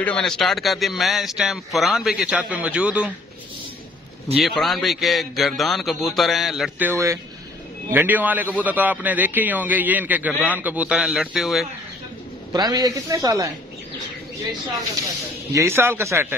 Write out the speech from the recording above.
Video मैंने start कर दी। मैं इस टाइम फरहान भाई के छत पे मौजूद हूँ। ये फरहान भाई के गर्दान कबूतर हैं लड़ते हुए। गंडियों वाले कबूतर तो आपने देखे ही होंगे, ये इनके गर्दान कबूतर हैं लड़ते हुए। फरहान भाई ये कितने साल हैं? ये इस साल का सेट है।